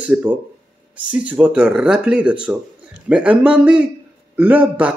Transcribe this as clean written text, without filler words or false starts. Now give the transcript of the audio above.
Sais pas si tu vas te rappeler de ça, mais à un moment donné, le bateau.